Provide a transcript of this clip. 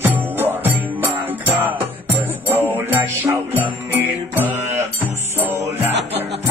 Qiz bola shavla.